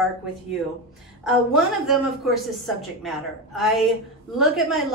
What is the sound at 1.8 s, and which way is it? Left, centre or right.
A woman's voice, centre.